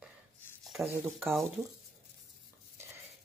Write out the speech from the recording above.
Por causa do caldo.